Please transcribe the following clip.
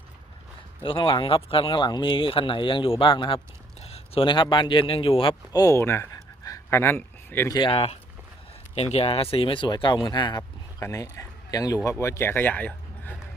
ดูข้างหลังครับคันข้างหลังมีคันไหนยังอยู่บ้างนะครับ ส่วนนี้ครับบานเย็นยังอยู่ครับ โอ้นะ คันนั้น NKR NKR คัสซีไม่สวย95,000ครับคันนี้ยังอยู่ครับไว้แกะขยะอยู่